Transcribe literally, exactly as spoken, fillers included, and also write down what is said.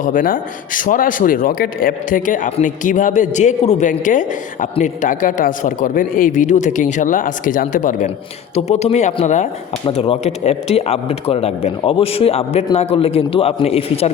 হবে না। সরাসরি রকেট অ্যাপ থেকে আপনি কিভাবে যে কোনো ব্যাংকে আপনি টাকা ট্রান্সফার করবেন, এই ভিডিও থেকে ইনশাল্লাহ আজকে জানতে পারবেন। তো প্রথমেই আপনারা আপনাদের রকেট অ্যাপটি আপডেট করে রাখবেন। অবশ্যই আপডেট না করলে কিন্তু আপনি এই ফিচার।